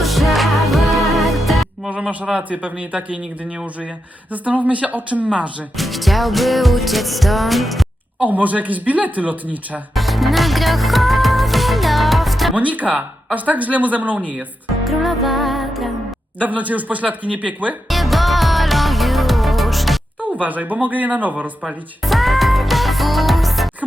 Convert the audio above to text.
Warta. Może masz rację, pewnie i takiej nigdy nie użyję. Zastanówmy się, o czym marzy. Chciałby uciec stąd. O, może jakieś bilety lotnicze. Na grochowy loft. Monika, aż tak źle mu ze mną nie jest. Królowa dram. Dawno cię już pośladki nie piekły? Nie bolą już. To uważaj, bo mogę je na nowo rozpalić. Wóz.